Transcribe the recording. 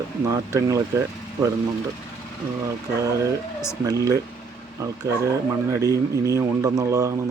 നാറ്റങ്ങളൊക്കെ വരുന്നുണ്ട്. ആൾക്കാർ സ്മെല്ല്, ആൾക്കാർ മണ്ണിനടിയും ഇനിയും ഉണ്ടെന്നുള്ളതാണ്.